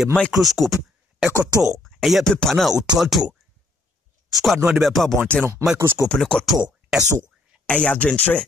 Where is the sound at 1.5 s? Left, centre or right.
Left.